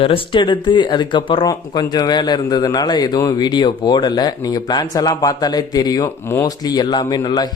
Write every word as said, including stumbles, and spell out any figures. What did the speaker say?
Rest எடுத்து அதுக்கப்புறம் கொஞ்சம் வேலை இருந்ததுனால எதுவும் வீடியோ போடலை. நீங்கள் பிளான்ஸ் எல்லாம் பார்த்தாலே தெரியும், மோஸ்ட்லி எல்லாமே நல்லா.